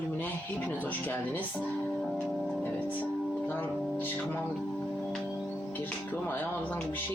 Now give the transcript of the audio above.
Bölümüne hepiniz hoş geldiniz. Evet. Buradan çıkmam gerekiyor ama ayağıma sanki bir şey.